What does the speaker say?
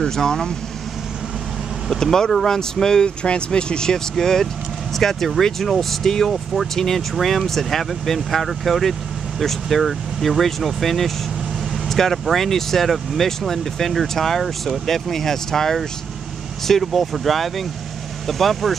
On them. But the motor runs smooth, transmission shifts good. It's got the original steel 14-inch rims that haven't been powder coated. They're the original finish. It's got a brand new set of Michelin Defender tires, so it definitely has tires suitable for driving. The bumper is